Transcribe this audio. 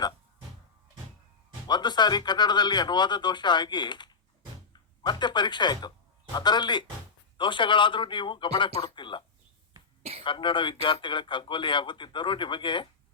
ಒಂದು ಸಾರಿ ಕನ್ನಡದಲ್ಲಿ ಅನುವಾದ ದೋಷ ಆಗಿ ಮತ್ತೆ ಪರೀಕ್ಷೆ ಆಯಿತು. ಅದರಲ್ಲಿ ದೋಷಗಳಾದರೂ ನೀವು ಗಮನ ಕೊಡುತ್ತಿಲ್ಲ. ಕನ್ನಡ ವಿದ್ಯಾರ್ಥಿಗಳ ಕಗ್ಗೊಲೆಯಾಗುತ್ತಿದ್ದರೂ ನಿಮಗೆ.